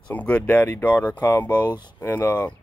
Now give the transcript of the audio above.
Some good daddy-daughter combos. And